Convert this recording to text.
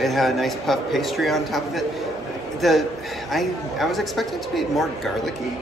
It had a nice puff pastry on top of it. I was expecting it to be more garlicky.